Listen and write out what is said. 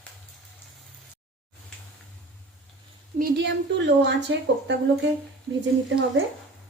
Medium to low আছে কোপ্তাগুলোকে ভেজে নিতে হবে।